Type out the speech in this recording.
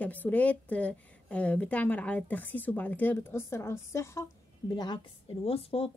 كبسولات بتعمل على التخسيس وبعد كده بتأثر على الصحة. بالعكس، الوصفة.